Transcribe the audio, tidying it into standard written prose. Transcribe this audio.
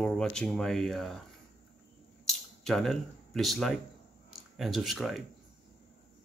For watching my channel. Please like and subscribe.